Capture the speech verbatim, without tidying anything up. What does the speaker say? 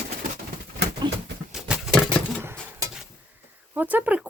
Оце прикольно.